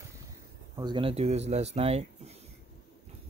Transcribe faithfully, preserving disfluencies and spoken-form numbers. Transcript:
I was gonna do this last night.